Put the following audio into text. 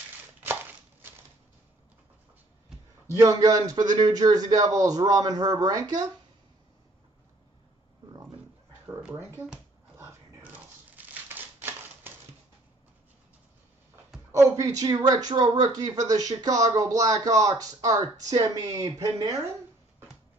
Young Guns for the New Jersey Devils, Roman Hrabarenka. Roman Hrabarenka. I love your noodles. OPC Retro Rookie for the Chicago Blackhawks, Artemi Panarin.